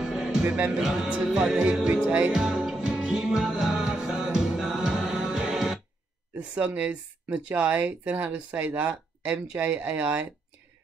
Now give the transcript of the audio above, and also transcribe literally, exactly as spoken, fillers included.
Remember to find the Hebrew date. The song is Mjai, don't know how to say that, M J A I.